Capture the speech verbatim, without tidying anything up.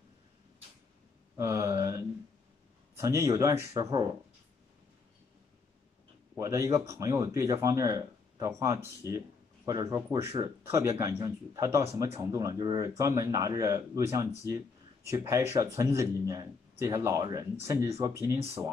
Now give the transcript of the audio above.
呃，曾经有段时候，我的一个朋友对这方面的话题或者说故事特别感兴趣，他到什么程度呢？就是专门拿着录像机去拍摄村子里面这些老人，甚至说濒临死亡。